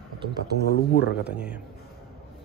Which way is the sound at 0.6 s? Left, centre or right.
Left.